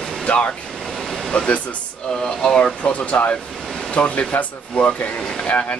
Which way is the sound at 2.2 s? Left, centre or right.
Centre.